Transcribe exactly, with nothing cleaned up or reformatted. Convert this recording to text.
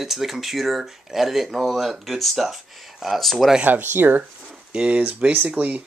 It to the computer and edit it and all that good stuff. Uh, so what I have here is basically